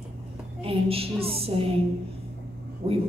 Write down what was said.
And she's saying, we